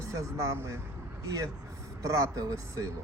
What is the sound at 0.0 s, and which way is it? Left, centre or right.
Speech, right.